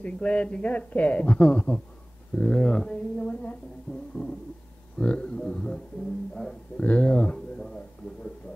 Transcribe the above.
You're glad you got cash. Yeah. You know what happened? Yeah.